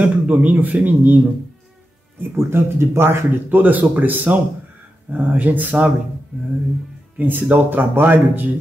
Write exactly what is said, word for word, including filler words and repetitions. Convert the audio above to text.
Amplo domínio feminino. E, portanto, debaixo de toda essa opressão, a gente sabe, quem se dá o trabalho de